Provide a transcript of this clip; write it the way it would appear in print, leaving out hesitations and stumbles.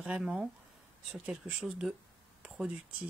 Vraiment sur quelque chose de productif.